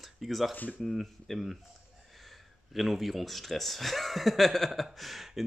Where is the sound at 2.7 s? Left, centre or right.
Centre.